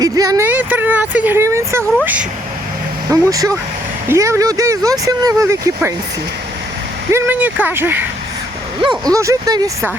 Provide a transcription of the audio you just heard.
І для неї 13 гривень — це гроші. Тому що є в людей зовсім невеликі пенсії. Він мені каже, ну, ложить на віса.